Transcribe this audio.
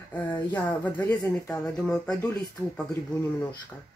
Я во дворе заметала, думаю, пойду листву погребу немножко.